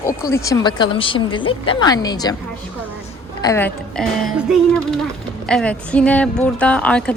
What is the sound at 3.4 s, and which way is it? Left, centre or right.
A woman's voice, centre.